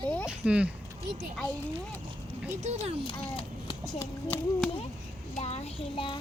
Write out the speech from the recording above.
അതിന് ചെല്ലിട്ട് ലാഹിലാ.